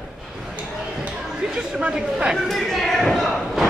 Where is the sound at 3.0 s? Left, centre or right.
Centre.